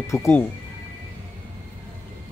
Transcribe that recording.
Buku.